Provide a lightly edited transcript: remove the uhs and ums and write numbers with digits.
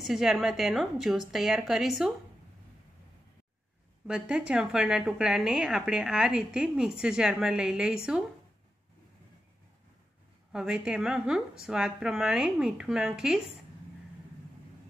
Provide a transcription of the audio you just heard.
Mixer જારમાં તેનો juice તૈયાર કરીશું. બધા જામફળના ટુકડાને આપણે આ રીતે મિક્સર જારમાં લઈ લઈશું. હવે તેમાં હું સ્વાદ પ્રમાણે મીઠું નાખીશ.